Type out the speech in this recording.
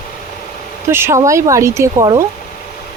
তো সবাই বাড়িতে করো।